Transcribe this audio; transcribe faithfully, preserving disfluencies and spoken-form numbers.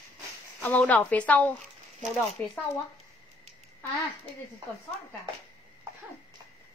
À, màu đỏ phía sau, màu đỏ phía sau á. À, đây thì còn sót cả.